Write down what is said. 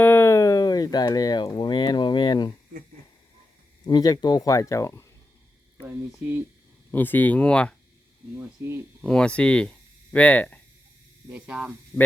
ยตายแล้วบ่แม่นบ่แม่นมีจักตัวควายเจ้า ควายมีสี่ มีสี่งัว งัวสี่ งัวสี่แว่ แบะสาม.